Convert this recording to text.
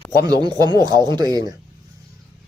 ความหลงความโง่เขลาของตัวเองอะ